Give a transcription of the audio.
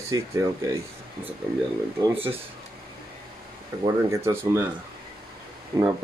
Existe, ok. Vamos a cambiarlo entonces. Recuerden que esto es una